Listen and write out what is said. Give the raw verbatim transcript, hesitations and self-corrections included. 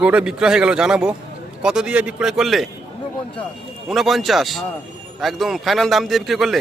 গরু বিক্রয় হয়ে গেল, জানাবো কত দিয়ে বিক্রয় করলে? উনপঞ্চাশ, একদম ফাইনাল দাম দিয়ে বিক্রি করলে।